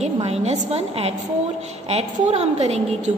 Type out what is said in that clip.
-1 at 4। At 4 हम करेंगे क्योंकि।